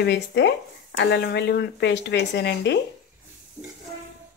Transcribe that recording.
వేస్తే అల్లం వెల్లుల్లి పేస్ట్ వేసానండి.